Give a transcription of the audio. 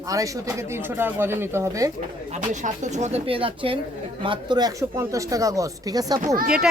250 থেকে 300 টাকা গজে নিতে হবে। আপনি 700 ছোঁয়াতে পেয়ে যাচ্ছেন মাত্র 150 টাকা গজ, ঠিক আছে আপু? যেটা।